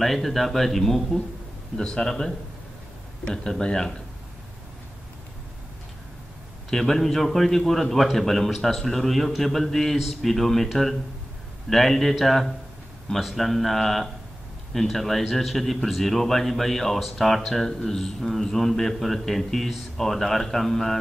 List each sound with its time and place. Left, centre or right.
0.0 s a man's voice: centre
1.8 s speech: centre
6.7 s a man's voice: centre